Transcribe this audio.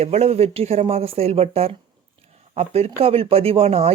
எவ்வளவு வெற்றிகரமாக செயல்பட்டார். அப்பிற்காவில் பதிவான.